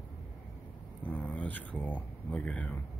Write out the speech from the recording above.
Oh, that's cool. Look at him.